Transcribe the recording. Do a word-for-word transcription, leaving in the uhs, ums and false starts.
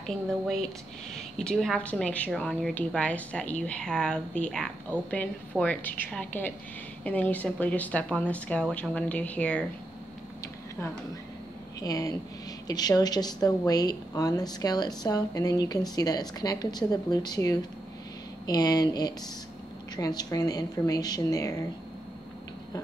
The weight, you do have to make sure on your device that you have the app open for it to track it, and then you simply just step on the scale, which I'm gonna do here, um, and it shows just the weight on the scale itself, and then you can see that it's connected to the Bluetooth and it's transferring the information there.